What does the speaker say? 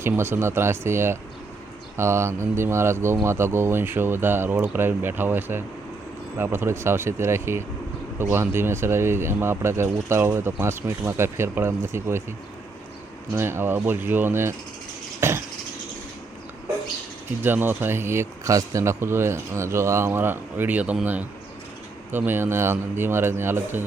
મચ્છરના ત્રાસથી આ નંદી મહારાજ, ગૌ માતા, ગૌવંશો બધા રોડ ઉપર આવીને બેઠા હોય છે. એટલે આપણે થોડીક સાવચેતી રાખી, વાહન ધીમે ચલાવી. એમાં આપણે કંઈ ઉતાવળ હોય તો 5 મિનિટમાં કાંઈ ફેર પડે એમ નથી કોઈથી. અને આવા અબોલ જીવોને ઈજા ન થાય એ એક ખાસ ધ્યાન રાખવું જોઈએ. અને જો આ અમારા વિડીયો તમને ગમે અને આ નંદી મહારાજની હાલત જોઈને.